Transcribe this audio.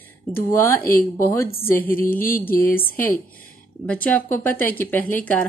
धुआं एक बहुत जहरीली गैस है। बच्चों, आपको पता है कि पहले कार।